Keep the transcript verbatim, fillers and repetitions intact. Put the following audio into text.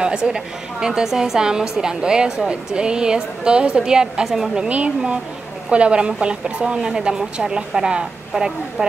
Basura. Entonces estábamos tirando eso y es, todos estos días hacemos lo mismo, colaboramos con las personas, les damos charlas para, para, para